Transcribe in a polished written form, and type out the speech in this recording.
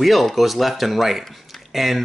Wheel goes left and right, and